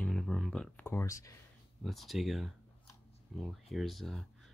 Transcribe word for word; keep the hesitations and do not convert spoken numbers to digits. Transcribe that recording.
In the room, but of course, let's take a, well, here's uh.